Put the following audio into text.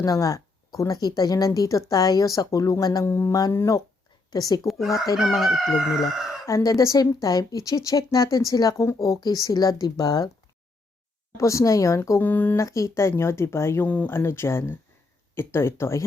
Na nga, kung nakita nyo, nandito tayo sa kulungan ng manok kasi kukuha tayo ng mga itlog nila. And at the same time, i-check natin sila kung okay sila, 'di ba? Tapos ngayon, kung nakita nyo, 'di ba, yung ano dyan, ito, ayan.